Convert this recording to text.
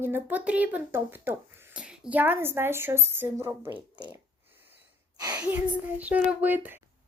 Не потрібен, тобто я не знаю, що з цим робити. Я не знаю, що робити.